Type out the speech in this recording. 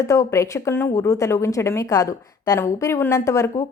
తో ప్రేక్షకులను ఉర్రూతలూగించడమే కాదు, తన ఊపిరి ఉన్నంత వరకు.